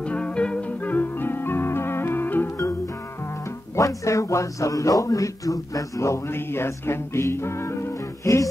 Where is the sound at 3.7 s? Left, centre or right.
Left.